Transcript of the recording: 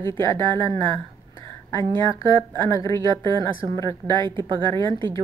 Dagiti adalanna, "Ania ket a nagrigaten a sumrekda iti Pagarian ti Dios."